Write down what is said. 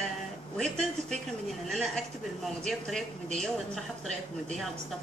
وهي ابتدت الفكرة من هنا، ان أنا اكتب المواضيع بطريقة كوميدية واطرحها بطريقة كوميدية على الصفحة.